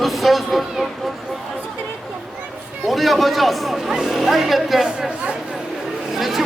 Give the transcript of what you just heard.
Sözdür. Onu yapacağız. Elbette seçim.